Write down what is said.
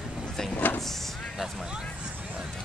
I think that's my thing. I think.